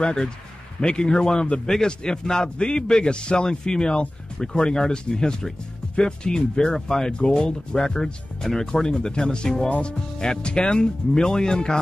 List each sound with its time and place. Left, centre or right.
0.0 s a man's voice: left
7.2 s a man's voice: left
8.0 s a man's voice: centre